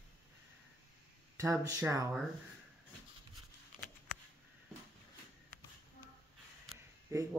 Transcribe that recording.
Tub shower. Big